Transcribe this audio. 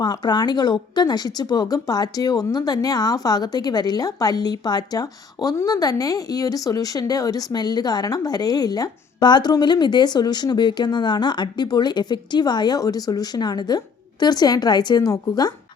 പ്രാണികളൊക്കെ നശിച്ചു പോകും. പാറ്റയോ ഒന്നും തന്നെ ആ ഭാഗത്തേക്ക് വരില്ല. പല്ലി, പാറ്റ ഒന്നും തന്നെ ഈ ഒരു സൊല്യൂഷന്റെ ഒരു സ്മെല്ല് കാരണം വരേയില്ല. ബാത്റൂമിലും ഇതേ സൊല്യൂഷൻ ഉപയോഗിക്കുന്നതാണ്. അടിപൊളി എഫക്റ്റീവായ ഒരു സൊല്യൂഷനാണിത്. തീർച്ചയായും ട്രൈ ചെയ്ത് നോക്കുക.